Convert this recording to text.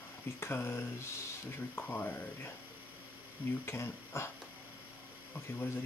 Because it's required. You can... Okay, what does that